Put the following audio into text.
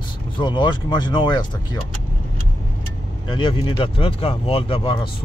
Zoológico Marginal Oeste aqui, ó. E ali a Avenida Atlântica, Mole da Barra Sul.